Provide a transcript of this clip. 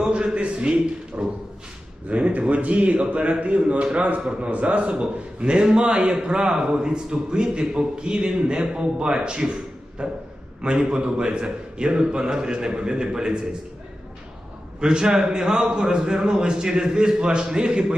Продовжити свій рух. Розумієте, водій оперативного транспортного засобу не має права відступити, поки він не побачив. Так? Мені подобається, їдуть по набережной Победы поліцейські. Включають мигалку, розвернулись через дві сплошних і